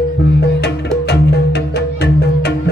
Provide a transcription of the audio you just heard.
(no speech)